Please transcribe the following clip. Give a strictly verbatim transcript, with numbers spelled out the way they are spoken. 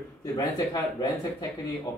The RANSAC, RANSAC technique.